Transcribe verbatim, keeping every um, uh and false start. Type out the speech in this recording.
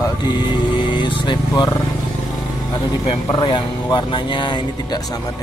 Di slipbor atau di bumper yang warnanya ini tidak sama.